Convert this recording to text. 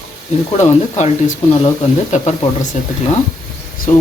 இது கூட வந்து 1/4 டீஸ்பூன் அளவுக்கு வந்து பெப்பர் பவுடர் சேர்த்துக்கலாம். ஸோ